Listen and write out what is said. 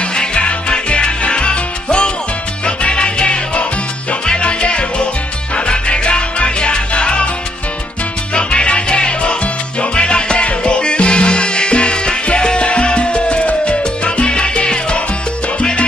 Negra Mariana. ¿Cómo? Yo me la llevo, yo me la llevo a la negra Mariana. Yo me la llevo, yo me la llevo a la negra Mariana. Yo me la llevo, yo me la